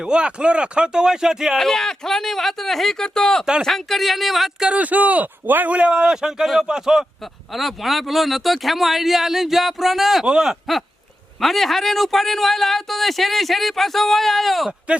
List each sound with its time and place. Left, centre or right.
0.0 s speech: centre
1.5 s speech: centre
4.8 s speech: right
5.7 s speech: right
7.5 s speech: centre